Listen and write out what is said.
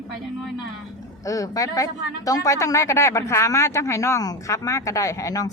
ไปจังน้อยนา เออ ไปไปตรงไปจังไดก็ได้บัดขามาจังให้น้องขับมาก็ได้ให้น้อง